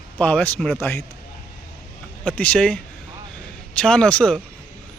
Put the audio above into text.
पाहावयास मिळत आहेत. अतिशय छान असं.